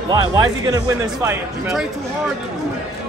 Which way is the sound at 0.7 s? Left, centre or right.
Centre.